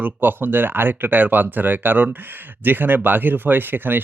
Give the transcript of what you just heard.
কখন যেন আরেকটা টায়ার পাঞ্চার হয়। কারণ যেখানে বাঘের ভয় সেখানে।